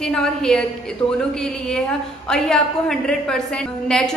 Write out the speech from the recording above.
और हेयर दोनों के लिए है और ये आपको 100% नेचुरल।